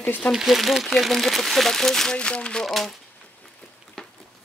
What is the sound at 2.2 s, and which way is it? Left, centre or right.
Speech, left.